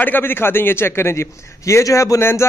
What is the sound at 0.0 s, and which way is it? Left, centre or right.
A man's voice, left.